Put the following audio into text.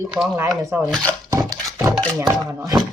ของหลายมื้อเช้านี่ เป็นหยังเนาะค่ะเนาะ